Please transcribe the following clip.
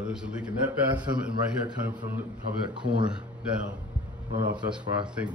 There's a leak in that bathroom, and right here coming from probably that corner down. Runoff, that's where I think.